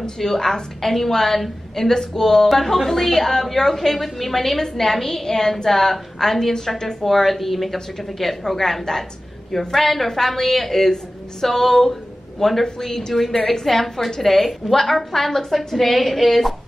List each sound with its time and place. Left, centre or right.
0.2 s a woman's voice: centre
13.1 s a woman's voice: centre